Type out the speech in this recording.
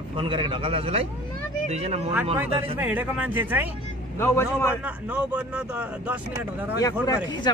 Phone गरेको ढकाल दाजुलाई। दुईजना मन 8:45मा हिँडेको मान्छे चाहिँ 9 बजी 9 बज्न 10 मिनट हुँदा फोन गरेको।